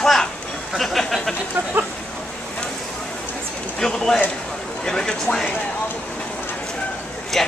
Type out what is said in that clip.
Clap. Feel the blade. Give it a good twang. Yeah.